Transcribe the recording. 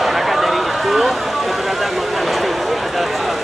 Maka dari itu, keberadaan Motonisting ini adalah suatu